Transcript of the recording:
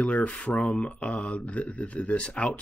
From this